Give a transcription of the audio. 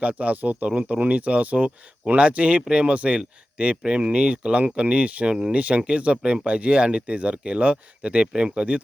असो, तरुण तरुणीचं असो, कुणाचेही प्रेम असेल, ते प्रेम निकलंक निशंकेचं प्रेम पाहिजे आणि ते जर केलं तर ते प्रेम कधी.